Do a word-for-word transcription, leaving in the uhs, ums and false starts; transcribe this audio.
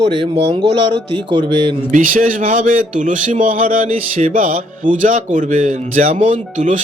করে মঙ্গল আরতি করবেন। বিশেষভাবে তুলসী মহারানীর সেবা পূজা করবেন, যেমন তুলসী।